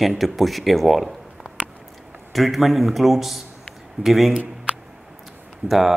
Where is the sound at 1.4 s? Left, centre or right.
Centre.